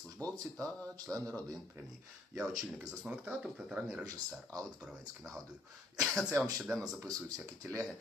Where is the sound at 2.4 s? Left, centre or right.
Centre.